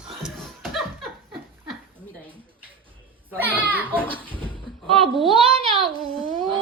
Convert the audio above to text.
갑니다. 아, 뭐하냐고.